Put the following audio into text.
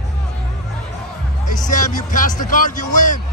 Hey, Sam, you pass the guard, you win.